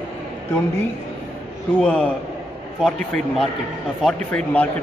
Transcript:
Thondi to a fortified market. A fortified market.